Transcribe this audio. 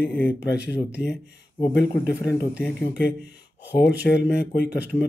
Prices होती हैं वो बिल्कुल डिफरेंट होती हैं, क्योंकि होल सेल में कोई कस्टमर।